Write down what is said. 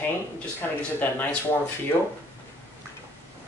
Paint. It just kind of gives it that nice warm feel.